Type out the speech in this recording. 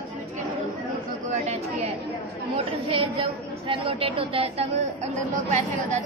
Switch के motor को attach किया है। मोटर से जब फैन रोटेट होता है तब अंदर लो प्रेशर होता है।